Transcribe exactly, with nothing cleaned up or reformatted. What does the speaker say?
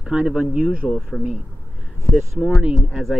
Kind of unusual for me. This morning, as I